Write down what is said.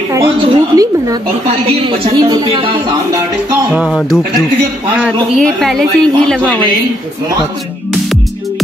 अरे धूप नहीं बना दिखाते हैं घी में लगा के। हाँ हाँ, धूप धूप। हाँ, तो ये पहले से ही घी लगा हुआ है। अच्छा।